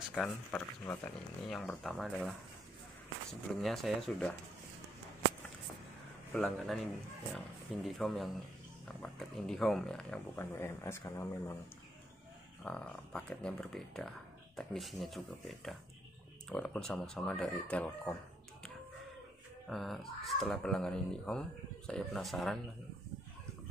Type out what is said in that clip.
Pada kesempatan ini yang pertama adalah sebelumnya saya sudah berlangganan ini yang IndiHome, yang paket IndiHome ya, yang bukan WMS, karena memang paketnya berbeda, teknisinya juga beda, walaupun sama-sama dari Telkom. Setelah berlangganan IndiHome, saya penasaran.